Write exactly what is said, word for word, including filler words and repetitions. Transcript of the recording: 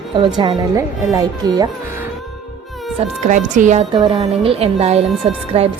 അപ്പോൾ channel like ചെയ്യുക. Subscribe ചെയ്യാത്തവരാണെങ്കിൽ എന്തായാലും സബ്സ്ക്രൈബ്.